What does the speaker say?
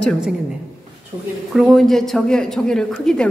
처럼 생겼네요. 그리고 이제 조개를 크기대로.